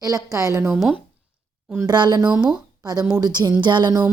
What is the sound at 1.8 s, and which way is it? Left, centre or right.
Speech, right.